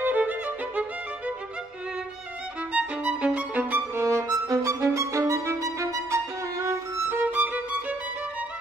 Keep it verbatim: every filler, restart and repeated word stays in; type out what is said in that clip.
(no speech)